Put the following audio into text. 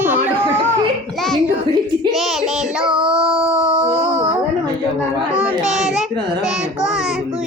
எங்க போயிட்டு? லேலேலோ. எத்தனை தடவை என்னை போன் அடிக்க சொல்லி.